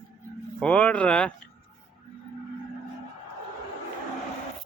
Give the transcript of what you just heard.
போடுற.